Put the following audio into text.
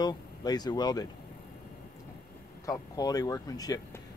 Laser welded. Top quality workmanship.